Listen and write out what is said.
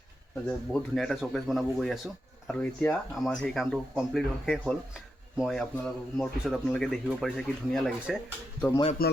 যে বহুত ধুনীয়া এটা শ্ব'কেছ বনাব গৈ আছোঁ। আৰু এতিয়া আমাৰ সেই কামটো কমপ্লিট হ'ল, শেষ হ'ল। মই আপোনালোকক মোৰ পিছত আপোনালোকে দেখিব পাৰিছে কি ধুনীয়া লাগিছে। তো মই আপোনালোকক।